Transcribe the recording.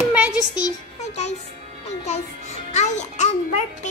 Majesty. Hi guys. Hi guys. I am burping.